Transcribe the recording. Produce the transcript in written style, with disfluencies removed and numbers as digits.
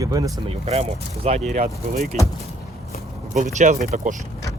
Винесений окремо, задній ряд великий, величезний також.